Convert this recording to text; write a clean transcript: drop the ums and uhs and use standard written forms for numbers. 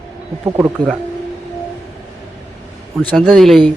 ஒப்பு கொடுக்கிறார். உன் சந்ததிகளை.